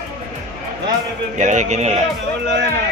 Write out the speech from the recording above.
Ya kayak gini lah.